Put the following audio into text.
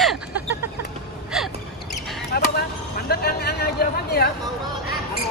Ba Mạnh Đức ăn chưa phát gì hả?